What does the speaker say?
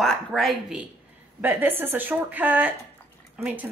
White gravy. But this is a shortcut. I mean, to